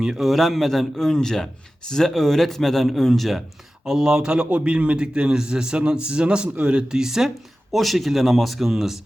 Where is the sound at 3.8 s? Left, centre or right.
Centre.